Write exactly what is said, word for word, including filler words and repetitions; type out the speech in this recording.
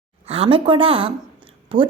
ఆమె కూడా పూర్తి.